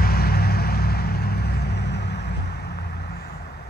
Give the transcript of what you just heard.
(no speech)